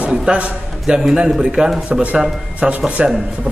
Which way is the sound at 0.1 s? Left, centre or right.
Centre.